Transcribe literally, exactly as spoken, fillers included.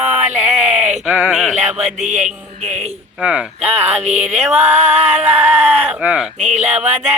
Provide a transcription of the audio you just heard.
ஆ, ஆ. நிலவது எங்கே? ஆ. காவிரி வாரா. ஆ. நிலவத.